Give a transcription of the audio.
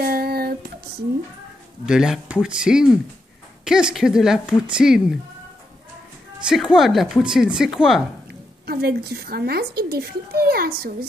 Poutine. De la poutine? Qu'est-ce que de la poutine? C'est quoi de la poutine? C'est quoi? Avec du fromage et des frites et la sauce.